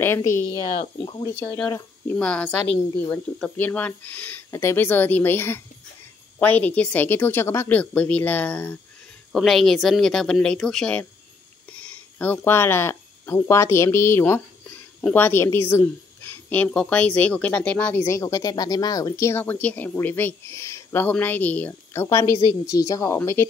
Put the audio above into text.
Em thì cũng không đi chơi đâu đâu, nhưng mà gia đình thì vẫn tụ tập liên hoan. Tới bây giờ thì mới quay để chia sẻ cái thuốc cho các bác được, bởi vì là hôm nay người dân người ta vẫn lấy thuốc cho em. Hôm qua thì em đi đúng không? Hôm qua thì em đi rừng, em có quay giấy của cái bàn tay ma, thì giấy của cái bàn tay ma ở bên kia, góc bên kia em cũng lấy về. Và hôm nay thì hôm qua em đi rừng chỉ cho họ mấy cái.